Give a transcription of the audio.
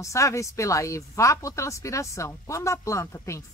Responsáveis pela evapotranspiração. Quando a planta tem